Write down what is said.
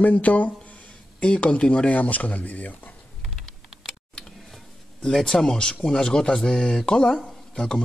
Y continuaremos con el vídeo. Le echamos unas gotas de cola, tal como